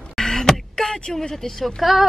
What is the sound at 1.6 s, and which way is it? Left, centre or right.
Speech, centre.